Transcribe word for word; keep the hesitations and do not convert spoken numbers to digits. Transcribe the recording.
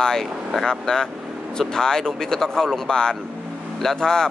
ายนะครับนะสุดท้ายน้องบิ๊กก็ต้องเข้าโรงพยาบาล แล้วถ้า